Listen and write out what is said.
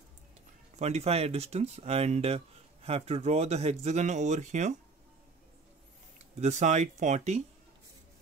25 at distance, and have to draw the hexagon over here with the side 40.